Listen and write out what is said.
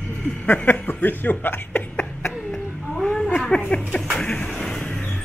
Guyu wae. Oh, ay.